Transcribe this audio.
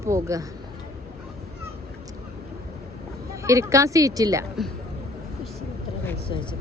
പോകുക. ഇരിക്കാൻ സീറ്റില്ല.